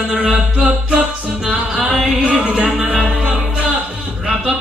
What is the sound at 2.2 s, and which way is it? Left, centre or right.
Speech, right.